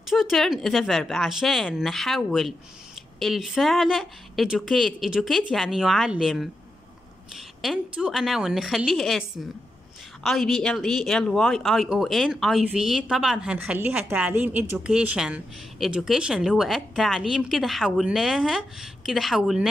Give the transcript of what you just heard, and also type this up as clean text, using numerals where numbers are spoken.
To turn the verb، عشان نحول الفعل educate، educate يعني يعلم، into a noun، نخليه اسم، I B L E L Y I O N I V E. طبعا هنخليها تعليم، education، education اللي هو التعليم. كده حولناها.